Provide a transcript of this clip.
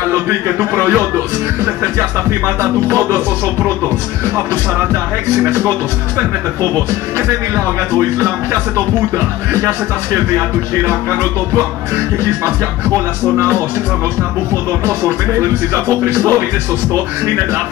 Καταναλωτή και του προϊόντος. Λευτεριά στα θύματα του χόντος, όσο πρώτος απ' τους 46 είναι σκότος. Σπέρνεται φόβος και δεν μιλάω για το Ισλάμ. Πιάσε τον Μπούντα, πιάσε τα σχέδια του Χειράμ. Κάνω το μπαμ και έχεις ματιά όλα στο ναό. Σύγχρονος Ναβουχοδονόσορ, με influences από Χριστό. Είναι σωστό, είναι λάθος.